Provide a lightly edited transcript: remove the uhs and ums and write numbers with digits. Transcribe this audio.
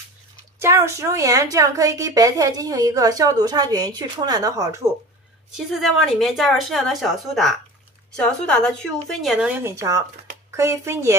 加入食用盐，这样可以给白菜进行一个消毒杀菌、去虫卵的好处。其次，再往里面加入适量的小苏打，小苏打的去污分解能力很强，可以分解。